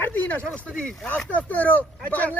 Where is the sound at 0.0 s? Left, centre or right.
Left.